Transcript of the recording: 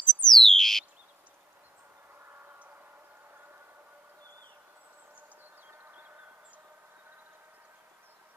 (no speech)